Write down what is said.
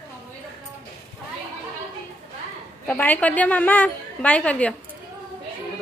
ତ ବାଇ କରିଦିଅ ମାମା, ବାଇ କରିଦିଅ।